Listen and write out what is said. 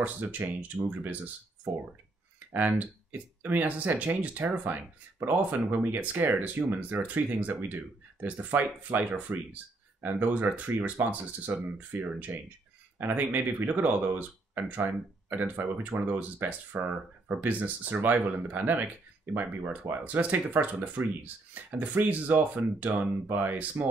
Forces of change to move your business forward. And it's, I mean, as I said, change is terrifying, but often when we get scared as humans, there are three things that we do. There's the fight, flight, or freeze. And those are three responses to sudden fear and change. And I think maybe if we look at all those and try and identify, well, which one of those is best for business survival in the pandemic, it might be worthwhile. So let's take the first one, the freeze. And the freeze is often done by small